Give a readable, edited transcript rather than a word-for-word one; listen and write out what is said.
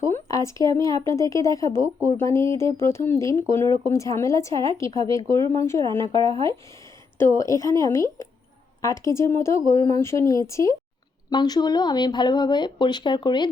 আজকে আমি আপনাদেরকে দেখাবো কুরবানির ঈদের প্রথম দিন কোনো রকম ঝামেলা ছাড়া কিভাবে গরুর মাংস রান্না করা হয়। তো এখানে আমি 8 কেজির মতো গরুর মাংস নিয়েছি। মাংসগুলো আমি ভালোভাবে পরিষ্কার করে